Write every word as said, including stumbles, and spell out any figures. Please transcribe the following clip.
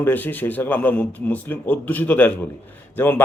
বেশি, সেই সকল আমরা মুসলিম অধ্যুষিত দেশ বলি। যেমন।